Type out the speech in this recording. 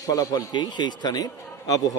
ফলাফলকেই সেই স্থানের আবহাওয়া।